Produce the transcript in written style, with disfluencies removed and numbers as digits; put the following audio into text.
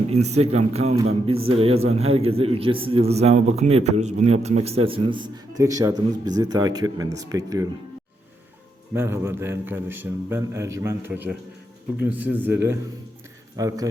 Instagram kanalından bizlere yazan herkese ücretsiz yıldızname bakımı yapıyoruz. Bunu yaptırmak isterseniz tek şartımız bizi takip etmeniz. Bekliyorum. Merhaba değerli kardeşlerim. Ben Ercüment Hoca. Bugün sizlere arkadaşlar.